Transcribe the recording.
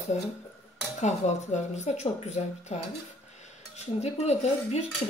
Kahvaltılarımızda çok güzel bir tarif. Şimdi burada 1 kilo